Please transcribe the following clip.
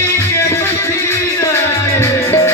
के पसीना।